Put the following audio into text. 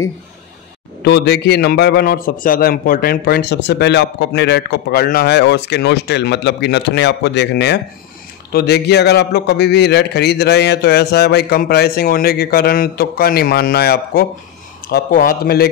तो देखिए नंबर 1 और सबसे ज़्यादा इंपॉर्टेंट पॉइंट, सबसे पहले आपको अपने रेट को पकड़ना है और उसके नोस्टेल मतलब कि नथने आपको देखने हैं। तो देखिए अगर आप लोग कभी भी रेट खरीद रहे हैं तो ऐसा है भाई, कम प्राइसिंग होने के कारण तुक्का नहीं मानना है आपको, आपको हाथ में ले।